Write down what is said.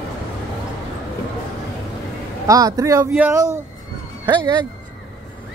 Ah, three of you. Hey, hey.